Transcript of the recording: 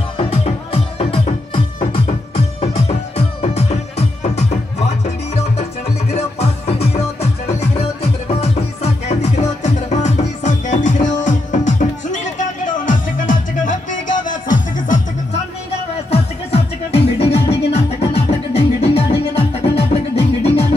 पांचड़ी रो दर्शन लिख रहो, पांचड़ी रो दर्शन लिख रहो, चंद्रभान जी सा कह दिख रहो, चंद्रभान जी सा कह दिख रहो। सुनील काकड़ो नाचक नाचक, हैप्पी गावे सचक सचक, सानी गावे सचक सचक, डिंग डिंगा डिंग नाटक नाटक, डिंग डिंगा डिंग नाटक नाटक, डिंग डिंगा।